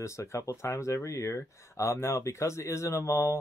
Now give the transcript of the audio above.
This a couple times every year. Now, because it isn't a mall,